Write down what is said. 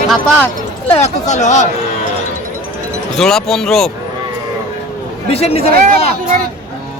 খাতা এত চালু হয়। জোড়া 15। 20-এর নিচে।